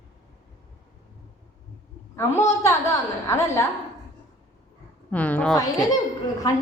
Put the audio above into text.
അമ്മ ഓർത്ത അതാണ്, അതല്ല. ഓക്കെ. ഫൈനല്.